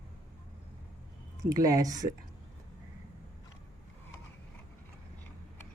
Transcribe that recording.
Glass.